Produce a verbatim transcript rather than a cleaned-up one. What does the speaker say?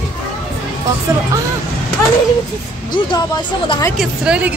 Baksana. Aa, anne elimi tut. Dur daha başlamadan herkes sırayla gidiyor.